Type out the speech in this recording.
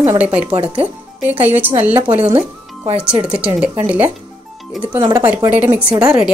നമ്മുടെ പരിപ്പുവടക്ക്. പിന്നെ കൈവച്ച് നല്ല പോലെ ഒന്ന് കുഴച്ചെടുത്തിട്ടുണ്ട്. കണ്ടില്ലേ, ഇതിപ്പോൾ നമ്മുടെ പരിപ്പുവടയുടെ മിക്സ് ഇവിടെ റെഡി.